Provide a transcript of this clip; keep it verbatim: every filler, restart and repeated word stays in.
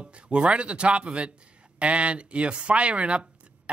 We're right at the top of it, and you're firing up.